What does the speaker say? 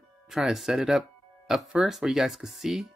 Trying to set it up first where you guys can see.